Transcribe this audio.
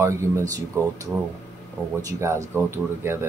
Arguments you go through or what you guys go through together.